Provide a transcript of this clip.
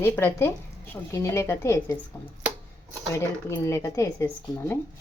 ఇప్పుడైతే ఒక గిన్నెలోకైతే వేసేసుకుందాం. వెడల్పు గిన్నెలోకైతే వేసేసుకుందాము.